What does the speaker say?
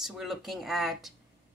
So we're looking at